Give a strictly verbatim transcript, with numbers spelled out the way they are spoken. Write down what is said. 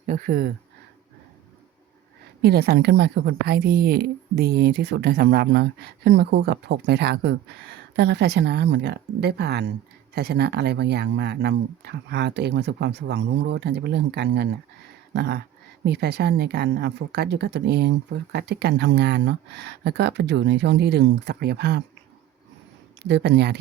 ก็คือ มี The Sun ขึ้นมาคือเป็นไพ่ที่ดีที่สุดในสำรับเนาะขึ้นมาคู่กับหกไม้เท้าคือ ได้รับชัยชนะเหมือนกับได้ผ่านชัยชนะอะไรบางอย่างมานำพาตัวเองมาสู่ความสว่างรุ่งโรจน์นั่นจะเป็นเรื่องของการเงินน่ะ นะคะ มี passion ในการโฟกัสอยู่กับตนเองโฟกัสที่การทำงานเนาะแล้วก็ไปอยู่ในช่วงที่ดึงศักยภาพ ด้วยปัญญาที่